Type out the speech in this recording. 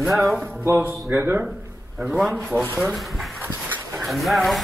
Now, close together, everyone, closer. And now.